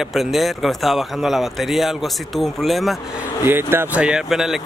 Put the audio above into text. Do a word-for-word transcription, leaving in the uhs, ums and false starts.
Prender porque me estaba bajando la batería, algo así, tuvo un problema. Y ahorita pues ayer apenas le